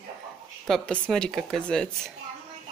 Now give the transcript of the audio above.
Папа, посмотри, какой заяц.